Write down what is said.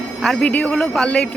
আর ভিডিওগুলো পারলে একটু।